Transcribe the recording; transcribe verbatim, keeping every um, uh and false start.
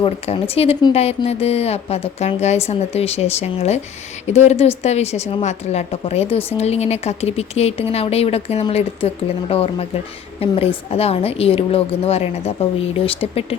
കൊടുക്കുകയാണ് ചെയ്തിട്ടുണ്ടായിരുന്നത്. അപ്പോൾ അതൊക്കെയാണ് ഗായ്സ് അന്നത്തെ വിശേഷങ്ങൾ. ഇതൊരു ദിവസത്തെ വിശേഷങ്ങൾ മാത്രമല്ല കേട്ടോ, കുറേ ദിവസങ്ങളിൽ ഇങ്ങനെ കക്കിരി പിക്കിരി ആയിട്ട് ഇങ്ങനെ അവിടെ ഇവിടെ ഒക്കെ നമ്മൾ എടുത്തു വെക്കില്ലേ നമ്മുടെ ഓർമ്മകൾ, മെമ്മറീസ്. അതാണ് ഈ ഒരു വ്ളോഗ് എന്ന് പറയുന്നത്. അപ്പോൾ വീഡിയോ ഇഷ്ടപ്പെട്ടിട്ട്.